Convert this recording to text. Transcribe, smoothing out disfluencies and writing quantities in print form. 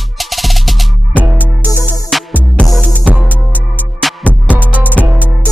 (no speech)